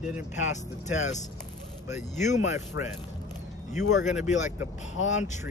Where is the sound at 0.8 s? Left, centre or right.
Left.